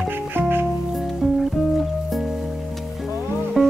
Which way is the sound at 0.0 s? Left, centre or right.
Right.